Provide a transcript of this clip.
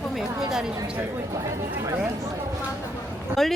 보면 에펠다리 좀 잘 보일 거야. 멀리.